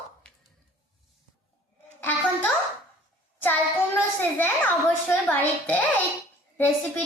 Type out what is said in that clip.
এখন তো চাল কুমড়ো সিজন, অবশ্যই বাড়িতে এই রেসিপি।